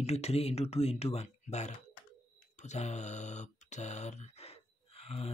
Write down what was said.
Into 3 into 2 into 1 12 4।